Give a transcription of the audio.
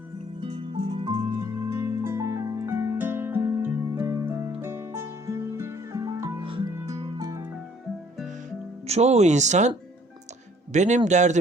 Çoğu insan benim derdim.